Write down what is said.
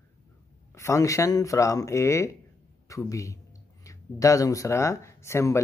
Function from A to B، دا زموږ سره symbol.